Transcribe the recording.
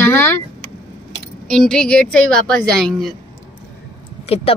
यहाँ entry gate से ही वापस जाएंगे। कितना।